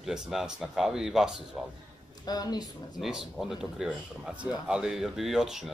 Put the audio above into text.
Se danas na kavi i vas su zvali. Nisu me zvali. Nisu, onda je to kriva informacija, ali jel bi vi otišli na